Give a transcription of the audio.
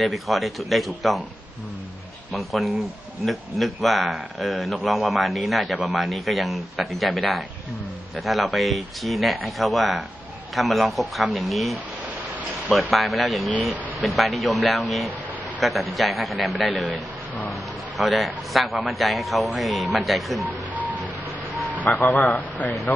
ได้วิเคราะห์ได้ถูกต้อง บางคนนึกว่าเออนกร้องประมาณนี้น่าจะประมาณนี้ก็ยังตัดสินใจไม่ได้ แต่ถ้าเราไปชี้แนะให้เขาว่าถ้ามันร้องครบคำอย่างนี้ เปิดปลายมาแล้วอย่างนี้ เป็นปลายนิยมแล้วงี้ ก็ตัดสินใจให้คะแนนไปได้เลย เขาได้สร้างความมั่นใจให้เขาให้มั่นใจขึ้น หมายความว่าไอ้นก